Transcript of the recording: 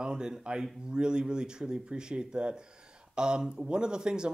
And I really, really, truly appreciate that. One of the things I'm